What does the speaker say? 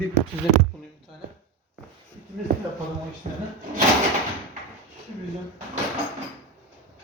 Çizelim bunu bir tane. İkimiz de yapalım o işleri. Şu bizim.